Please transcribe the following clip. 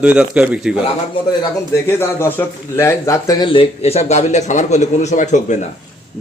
দুই দাঁত করে বিক্রি করে। আমার মতো এরকম দেখে যারা দর্শক লেয়, যার থেকে লেখ, এসব গাভী খামার করলে কোনো সময় ঠকবে না।